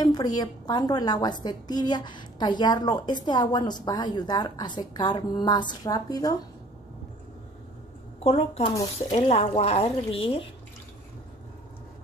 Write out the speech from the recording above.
Enfríe, cuando el agua esté tibia, tallarlo. Este agua nos va a ayudar a secar más rápido. Colocamos el agua a hervir.